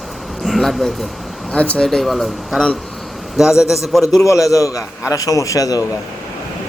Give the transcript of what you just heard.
Blood ব্যাংকে। আচ্ছা, এটাই ভালো, কারণ দেখা যাইতেছে পরে দুর্বল হয়ে যাবো গা, আরও সমস্যা হয়ে যাবো গা।